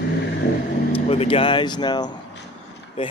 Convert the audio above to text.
With the guys now, they